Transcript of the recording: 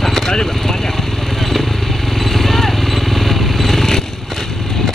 大丈夫だ、間に合う。